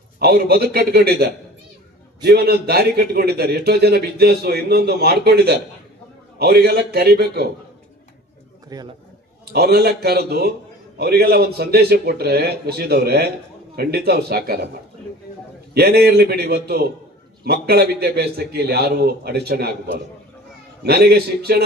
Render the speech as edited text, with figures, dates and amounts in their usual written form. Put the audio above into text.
ಅವರು ಬದುಕು ಕಟ್ಕೊಂಡಿದ್ದಾರೆ, ಜೀವನದ ದಾರಿ ಕಟ್ಕೊಂಡಿದ್ದಾರೆ. ಎಷ್ಟೋ ಜನ ಬಿಸ್ನೆಸ್ ಇನ್ನೊಂದು ಮಾಡ್ಕೊಂಡಿದ್ದಾರೆ. ಅವರಿಗೆಲ್ಲ ಕರಿಬೇಕು. ಅವ್ರನ್ನೆಲ್ಲ ಕರೆದು ಅವರಿಗೆಲ್ಲ ಒಂದು ಸಂದೇಶ ಕೊಟ್ರೆ ರಶೀದ್ ಅವರೇ, ಖಂಡಿತ ಅವ್ರು ಸಹಕಾರ ಮಾಡ್ತಾರೆ. ಏನೇ ಇರಲಿ ಬಿಡಿ, ಇವತ್ತು ಮಕ್ಕಳ ವಿದ್ಯಾಭ್ಯಾಸಕ್ಕೆ ಇಲ್ಲಿ ಯಾರು ಅಡಚಣೆ ಆಗಬಾರದು. ನನಗೆ ಶಿಕ್ಷಣ.